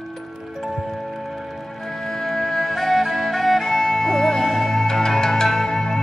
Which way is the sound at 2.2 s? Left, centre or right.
Centre.